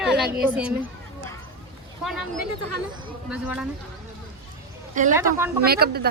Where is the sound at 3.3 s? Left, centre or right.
Centre.